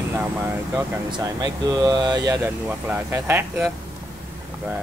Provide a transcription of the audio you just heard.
Nào mà có cần xài máy cưa gia đình hoặc là khai thác đó, hoặc là.